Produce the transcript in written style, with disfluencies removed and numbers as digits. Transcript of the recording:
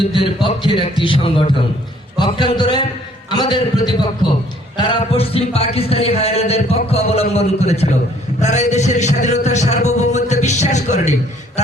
যুদ্ধের পক্ষের একটি সংগঠন। পক্ষান্তরে আমাদের প্রতিপক্ষ তারা পশ্চিম পাকিস্তানি হায়নাদের পক্ষ অবলম্বন করেছিল। তারা এদেশের স্বাধীনতার সার্বভৌমত্বে বিশ্বাস করেনি।